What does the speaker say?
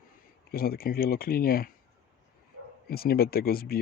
Jest na takim wieloklinie, więc nie będę tego zbijał.